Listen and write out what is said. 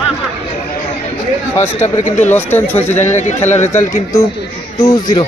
First হাফের কিন্তু loss time চলছে, জানি রাখি খেলার রেজাল্ট কিন্তু 2-0।